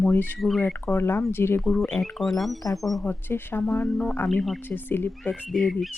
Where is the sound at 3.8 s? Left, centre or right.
Centre.